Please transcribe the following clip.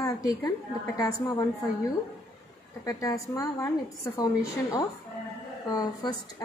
I have taken the petasma one for you. The petasma one, it's the formation of first